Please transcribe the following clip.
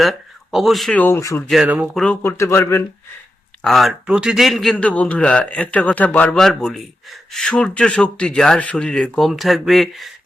অবশ্যই ওম সূর্যায় নমঃ করেও করতে পারবেন। আর প্রতিদিন কিন্তু বন্ধুরা একটা কথা বারবার বলি, সূর্য শক্তি যার শরীরে কম থাকবে,